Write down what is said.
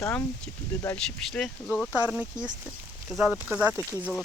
Там, ті туди далі пішли золотарник їсти. Казали показати, який